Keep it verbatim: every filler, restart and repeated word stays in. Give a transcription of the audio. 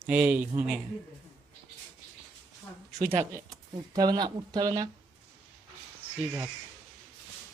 এই হুমে শুয়ে থাক, উঠতে হবে না, উঠতে হবে না, শুয়ে থাক।